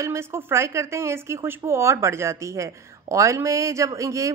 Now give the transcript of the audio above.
Oil में इसको fry करते हैं, इसकी खुशबू और बढ़ जाती है। ऑयल में जब ये